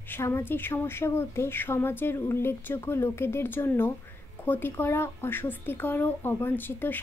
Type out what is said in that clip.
সামাজিক সমস্যা বলতে সমাজের উল্লেখযোগ্য লোকেদের জন্য ক্ষতি করা, অস্বস্তিকর ও অবাঞ্ছিত।